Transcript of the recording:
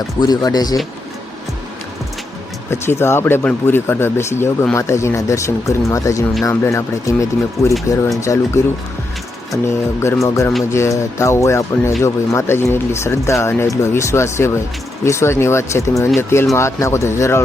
પૂરી કાઢે છે. પછી તો આપણે પણ પૂરી કાઢવા બેસી જાવ ભાઈ. માતાજીના દર્શન કરીને, માતાજીનું નામ લઈને આપણે ધીમે ધીમે પૂરી ફેરવવાનું ચાલુ કર્યું. અને ગરમા ગરમ જે તાવ હોય આપણને, જો ભાઈ, માતાજીની એટલી શ્રદ્ધા અને એટલો વિશ્વાસ છે ભાઈ, વિશ્વાસની વાત છે. તમે અંદર તેલમાં હાથ નાખો તો જરા.